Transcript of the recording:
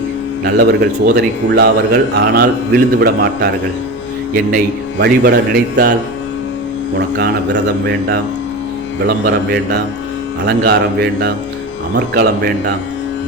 நல்லவர்கள் சோதனைக்குள்ளாவார்கள், ஆனால் விழுந்து விட மாட்டார்கள். என்னை வழிபட நினைத்தால் உனக்கான விரதம் வேண்டாம், விளம்பரம் வேண்டாம், அலங்காரம் வேண்டாம், அமர்க்களம் வேண்டாம்.